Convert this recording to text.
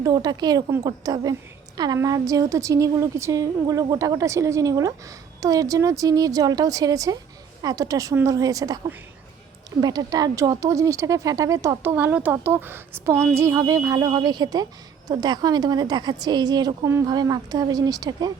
ডোটাকে এরকম করতে হবে। আর আমার যেহেতু চিনিগুলো কিছুগুলো গোটা গোটা ছিল চিনিগুলো, তো এর জন্য চিনির জলটাও ছেড়েছে, এতটা সুন্দর হয়েছে দেখো ব্যাটারটা। আর যত জিনিসটাকে ফেটাবে তত ভালো, তত স্পঞ্জি হবে, ভালো হবে খেতে। তো দেখো আমি তোমাদের দেখাচ্ছি, এই যে এরকমভাবে মাখতে হবে জিনিসটাকে।